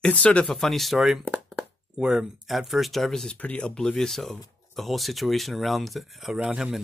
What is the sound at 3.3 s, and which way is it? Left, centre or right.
A man's voice, left.